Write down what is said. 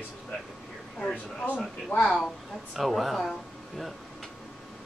Is back up here. Here's an eye socket. Wow, that's Oh, wow. profile. Yeah.